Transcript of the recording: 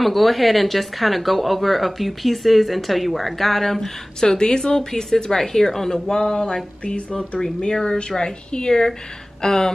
I'm gonna go ahead and just kind of go over a few pieces and tell you where I got them. So these little pieces right here on the wall, like these little three mirrors right here.